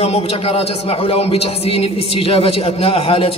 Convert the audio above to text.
مبتكرة تسمح لهم بتحسين الاستجابة أثناء حالات.